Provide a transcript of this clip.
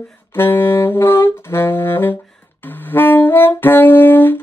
(no speech)